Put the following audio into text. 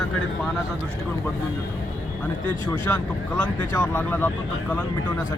कडे पाहण्याचा दृष्टिकोन बदलून देतो आणि ते शोषण, तो कलंक त्याच्यावर लागला जातो, तो कलंक मिटवण्यासाठी.